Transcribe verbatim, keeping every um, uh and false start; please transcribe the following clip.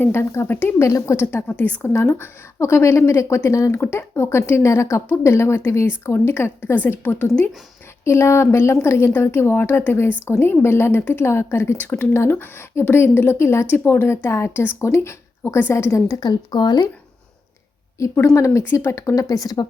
తింటాను కాబట్టి బెల్లం కొంచెం తక్కువ తీసుకున్నాను. ఒకవేళ మీరు ఎక్కువ తినాలనుకుంటే ఒకటిన్నర కప్పు బెల్లం అయితే వేసుకోండి, కరెక్ట్గా సరిపోతుంది. ఇలా బెల్లం కరిగేంతవరకు వాటర్ అయితే వేసుకొని బెల్లాన్ని అయితే ఇట్లా కరిగించుకుంటున్నాను. ఇప్పుడు ఇందులోకి ఇలాచీ పౌడర్ అయితే యాడ్ చేసుకొని ఒకసారి ఇదంతా కలుపుకోవాలి. ఇప్పుడు మనం మిక్సీ పట్టుకున్న పెసరపప్పు.